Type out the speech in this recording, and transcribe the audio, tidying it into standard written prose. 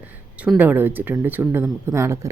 ചുണ്ട അവിടെ വെച്ചിട്ടുണ്ട്. ചുണ്ട് നമുക്ക് നാളെ കറി.